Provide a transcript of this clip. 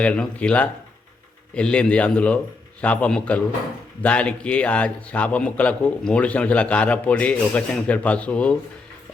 Kilo వెళ్ళింది అందులో చేప ముక్కలు. దానికి ఆ చేప ముక్కలకు 3 చెంచాల కారపొడి, 1 చెంచా పసుపు.